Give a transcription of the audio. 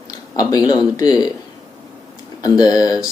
அப்படிங்கிற வந்துட்டு அந்த.